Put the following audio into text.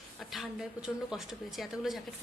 আর ঠান্ডায় প্রচণ্ড কষ্ট পেয়েছি, এতগুলো জ্যাকেট।